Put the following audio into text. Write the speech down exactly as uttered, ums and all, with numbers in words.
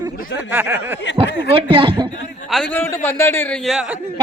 போட்டியா? அதுக்குள்ள விட்டு பந்தாடிடுறீங்க.